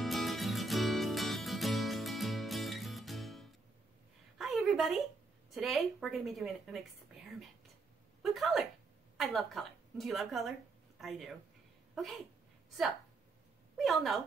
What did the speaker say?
Hi everybody! Today we're going to be doing an experiment with color. I love color. Do you love color? I do. Okay, so we all know